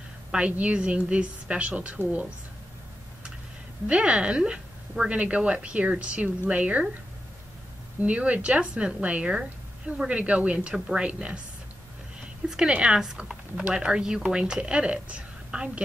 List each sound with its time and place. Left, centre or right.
0.3 s speech: right
3.8 s speech: centre
8.0 s speech: right
12.4 s a woman's voice: centre